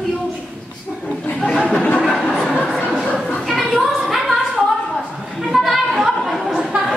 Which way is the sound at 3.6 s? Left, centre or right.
Centre.